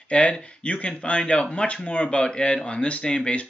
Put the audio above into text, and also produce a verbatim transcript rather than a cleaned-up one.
Ed. You can find out much more about Ed on this day in baseball.